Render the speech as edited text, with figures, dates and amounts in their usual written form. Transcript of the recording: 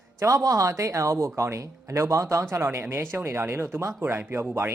ကျမဘဝဟာသိပ်အံ့ဩဖို့ကောင်းတယ်အလုပ်ပေါင်း16000နဲ့အမြဲရှုပ်နေတာလေလို့သူမကိုယ်တိုင်ပြောဖူးပါတယ်။